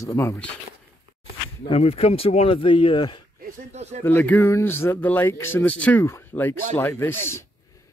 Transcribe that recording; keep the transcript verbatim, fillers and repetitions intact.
At the moment. And we've come to one of the uh, the lagoons, the, the lakes, and there's two lakes like this.